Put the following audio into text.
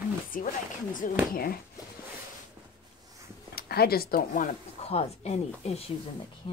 Let me see what I can zoom here. I just don't want to cause any issues in the